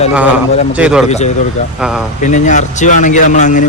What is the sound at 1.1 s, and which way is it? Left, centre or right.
Speech, left.